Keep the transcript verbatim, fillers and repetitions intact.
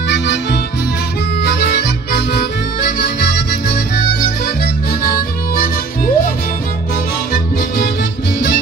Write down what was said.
(no speech)